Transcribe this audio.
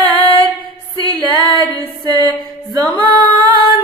Silerse zaman.